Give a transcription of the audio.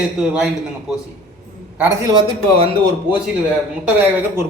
வாங்கிட்டு இருந்தாங்க போசி. கடைசியில் வந்து இப்போ வந்து ஒரு போசியில் முட்டை வேக வைக்கிறதுக்கு ஒரு.